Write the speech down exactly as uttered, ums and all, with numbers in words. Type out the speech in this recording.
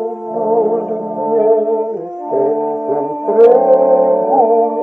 Domnul este întregul.